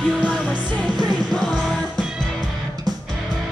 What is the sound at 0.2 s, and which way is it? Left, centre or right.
Music, centre.